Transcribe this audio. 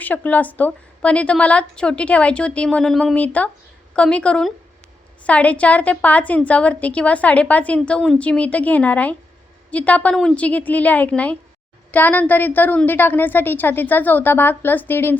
शकलो असतो, पण इथं मला छोटी ठेवायची होती म्हणून मग मी इथं कमी करून 4.5 ते 5 इंचावरती किंवा 5.5 इंच उंची मी इथं घेणार आहे, जिथं आपण उंची घेतलेली आहे की नाही. त्यानंतर इथं रुंदी टाकण्यासाठी छातीचा चौथा भाग प्लस 1.5 इंच.